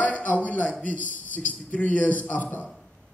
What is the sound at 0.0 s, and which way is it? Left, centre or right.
A man's voice, left.